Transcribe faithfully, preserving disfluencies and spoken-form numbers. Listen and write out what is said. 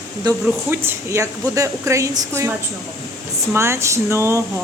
Добру хуть, як буде українською? Смачного. Смачного.